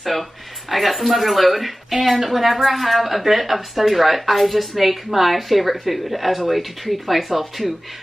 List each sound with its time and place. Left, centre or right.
0.0 s speech: centre